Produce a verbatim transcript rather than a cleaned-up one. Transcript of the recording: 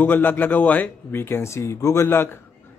Google lock लगा हुआ है। We can see Google lock.